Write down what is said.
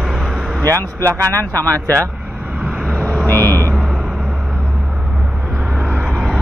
Yang sebelah kanan sama aja. Nih.